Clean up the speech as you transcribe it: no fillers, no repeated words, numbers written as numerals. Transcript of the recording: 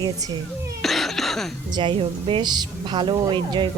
গেছে। যাই হোক, বেশ ভালো এনজয়।